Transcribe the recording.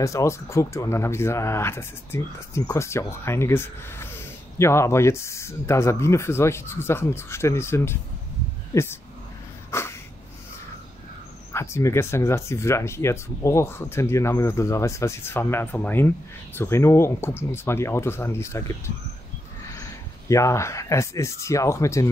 Erst ausgeguckt und dann habe ich gesagt, ah, das Ding kostet ja auch einiges. Ja, aber jetzt, da Sabine für solche Sachen zuständig ist, hat sie mir gestern gesagt, sie würde eigentlich eher zum Oroch tendieren. Haben wir gesagt, weißt du was, jetzt fahren wir einfach mal hin zu Renault und gucken uns mal die Autos an, die es da gibt. Ja, es ist hier auch mit den